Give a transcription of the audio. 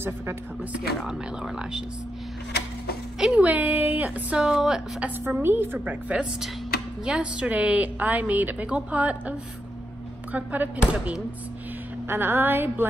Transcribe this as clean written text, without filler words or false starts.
I forgot to put mascara on my lower lashes. Anyway, so as for me for breakfast, yesterday I made a big old crock pot of pinto beans, and I